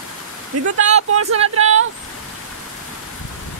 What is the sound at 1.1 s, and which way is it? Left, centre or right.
Speech, right.